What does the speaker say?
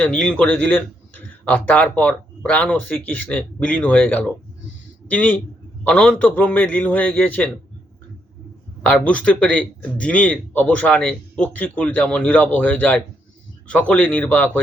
লীন করে দিলেন, আর তারপর প্রাণও শ্রীকৃষ্ণে বিলীন হয়ে গেল। তিনি অনন্ত ব্রহ্মে লীন হয়ে গিয়েছেন। আর বুঝতে পেরে দিনের অবসানে পক্ষীকুল যেমন নীরব হয়ে যায়, সকলে নির্বাক হয়ে।